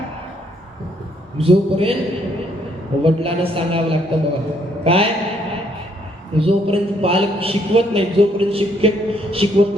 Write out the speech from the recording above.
जोपर्यंत वडिलांना सांगावं लागतं बघा काय, जोपर्यंत पालक शिकवत नाही, जोपर्यंत शिक्षक शिकवत.